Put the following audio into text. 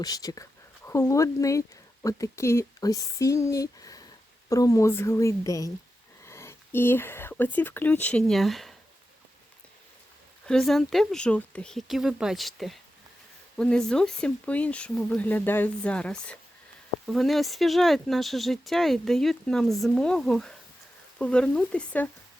Дощик. Холодний, отакий осінній промозглий день. І оці включення хризантем жовтих, які ви бачите, вони зовсім по-іншому виглядають зараз. Вони освіжають наше життя і дають нам змогу повернутися.